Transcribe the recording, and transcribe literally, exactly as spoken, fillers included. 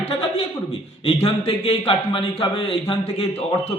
টাকা দিয়ে করবি? এইখান থেকেই কাটমানি খাবে, এইখান থেকেই অর্থ।